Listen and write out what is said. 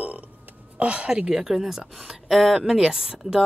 Å, herregud, jeg klør i nesa. Men yes, da.